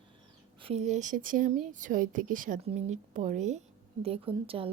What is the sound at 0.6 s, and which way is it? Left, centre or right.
A woman's voice, right.